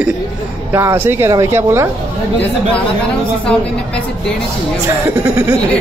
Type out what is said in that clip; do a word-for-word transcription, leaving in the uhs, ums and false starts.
हाँ सही कह रहा भाई, क्या बोल रहा? जैसे खाना था ना उस हिसाब से इन्हें पैसे देने चाहिए।